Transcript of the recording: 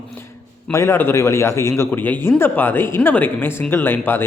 மயிலாடுதுறை வழியாக இயங்கக்கூடிய இந்த பாதை இன்ன வரைக்குமே சிங்கிள் லைன் பாதை.